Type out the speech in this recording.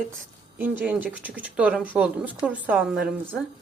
Evet, ince ince küçük küçük doğramış olduğumuz kuru soğanlarımızı.